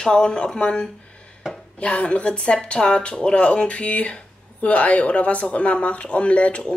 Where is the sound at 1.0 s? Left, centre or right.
Left.